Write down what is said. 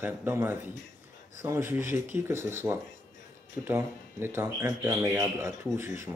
Dans ma vie, sans juger qui que ce soit, tout en étant imperméable à tout jugement.